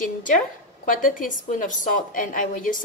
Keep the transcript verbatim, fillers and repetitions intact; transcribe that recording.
Ginger, quarter teaspoon of salt, and I will use